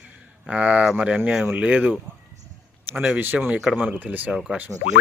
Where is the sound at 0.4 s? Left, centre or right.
Centre.